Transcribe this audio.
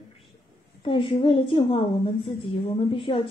但是为了净化我们自己，我们必须要。